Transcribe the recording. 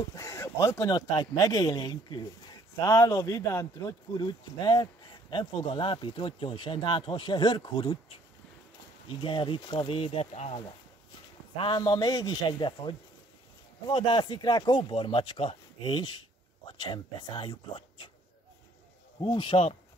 Alkonyattájt megélénkül, szálla vidám trottykurutty, mert nem fog a lápi trottyon se nátha, se hörghurutty. Igen ritka védett állat. Száma mégis egybe fogy. Vadászik rá kóbormacska és a csempeszájú klotty. Húsa.